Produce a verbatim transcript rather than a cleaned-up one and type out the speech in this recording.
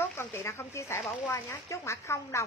Còn chị nào không chia sẻ bỏ qua nhá. Chốt mã không đồng.